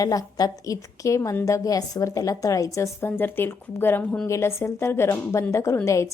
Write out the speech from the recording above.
लागतात इतके मंद गॅसवर त्याला तळायचं असतं. आणि जर तेल खूप गरम होऊन गेलं असेल तर गरम बंद करून द्यायचं.